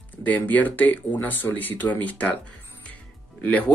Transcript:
de enviarte una solicitud de amistad. Les voy